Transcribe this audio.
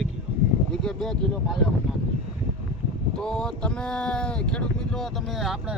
વીઘે 2 કિલો પાયામાં નાખી. તો તમે ખેડૂત મિત્રો, તમે આપણે.